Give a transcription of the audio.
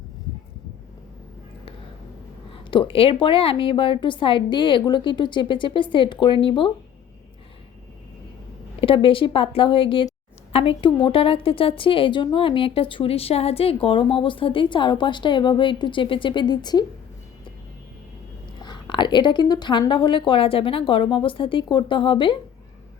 তো এরপরে আমি এবার একটু সাইড দিয়ে এগুলোকে একটু চেপে চেপে সেট করে নিব। এটা বেশি পাতলা হয়ে গিয়েছে, আমি একটু মোটা রাখতে চাচ্ছি, এই জন্য আমি একটা ছুরির সাহায্যে গরম অবস্থাতেই চারপাশটা এভাবে একটু চেপে চেপে দিচ্ছি। আর এটা কিন্তু ঠান্ডা হলে করা যাবে না, গরম অবস্থাতেই করতে হবে।